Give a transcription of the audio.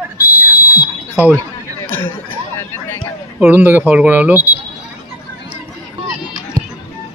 Foul, অরুণদাকে foul করা হলো।